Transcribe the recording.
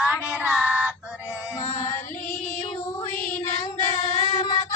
ರಾತುರೆ. ಮಲ್ಲಿಗೆ ಹೂವಿನಂಗ.